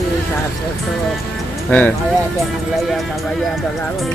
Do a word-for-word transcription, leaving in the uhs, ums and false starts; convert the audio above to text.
হ্যাঁ।